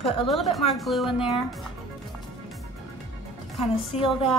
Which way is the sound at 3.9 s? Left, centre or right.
Centre.